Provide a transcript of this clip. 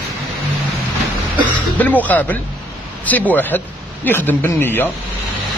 بالمقابل تصيب واحد يخدم بالنية.